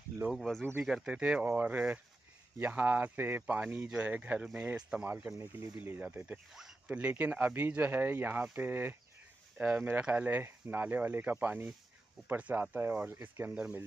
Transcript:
लोग वज़ू भी करते थे और यहाँ से पानी जो है घर में इस्तेमाल करने के लिए भी ले जाते थे। तो लेकिन अभी जो है यहाँ पे मेरा ख़्याल है नाले वाले का पानी ऊपर से आता है और इसके अंदर मिल।